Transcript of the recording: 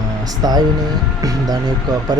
స్థాయిని, దాని యొక్క.